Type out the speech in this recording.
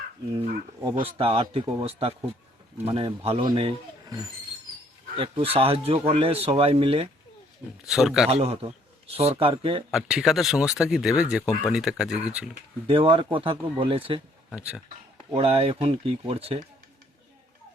অবস্থা, আর্থিক অবস্থা খুব মানে ভালো নেই। একটু সাহায্য করলে সবাই মিলে খুব সরকার ভালো হতো সরকারকে। আর ঠিকাদার সংস্থা কি দেবে, যে কোম্পানিতে কাজে গেছিল? দেওয়ার কথা তো বলেছে। আচ্ছা। ওরা এখন কি করছে।